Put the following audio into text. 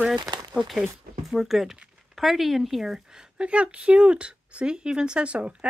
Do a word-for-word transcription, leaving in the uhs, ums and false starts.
Red. Okay, we're good. Party in here. Look how cute. See, even says so.